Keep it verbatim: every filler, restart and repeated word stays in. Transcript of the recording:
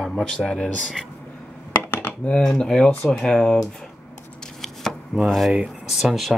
How much that is. Then I also have my Sunshine.